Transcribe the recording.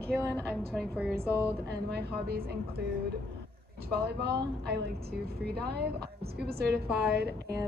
Kaylin, I'm 24 years old, and my hobbies include beach volleyball. I like to freedive, I'm scuba certified, and